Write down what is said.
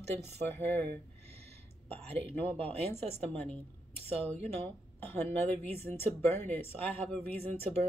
For her, but I didn't know about ancestor money. So, you know, another reason to burn it. So I have a reason to burn.